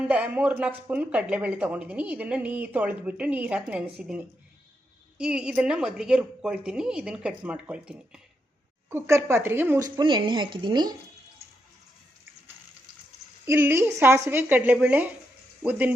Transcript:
ಒಂದು 3-4 ಸ್ಪೂನ್ ಕಡಲೆಬೇಳೆ ತೊಗೊಂಡಿದ್ದೀನಿ. ಇದನ್ನು ತೊಳೆದ್ಬಿಟ್ಟು ನೀರು ಹಾಕಿ ನೆನೆಸಿದ್ದೀನಿ. ಇದನ್ನು ಮೊದಲಿಗೆ ರುಬ್ಕೊಳ್ತೀನಿ, ಇದನ್ನು ಕಟ್ ಮಾಡ್ಕೊಳ್ತೀನಿ. ಕುಕ್ಕರ್ ಪಾತ್ರೆಗೆ 3 ಸ್ಪೂನ್ ಎಣ್ಣೆ ಹಾಕಿದ್ದೀನಿ. ಇಲ್ಲಿ ಸಾಸಿವೆ, ಕಡಲೆಬೇಳೆ, ಉದ್ದಿನ.